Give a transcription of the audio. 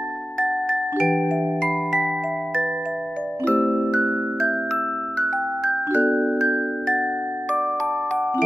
(no speech)